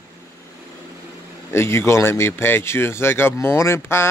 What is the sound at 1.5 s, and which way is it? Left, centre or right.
Speech, left.